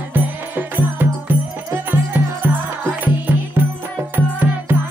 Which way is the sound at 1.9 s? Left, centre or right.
Right.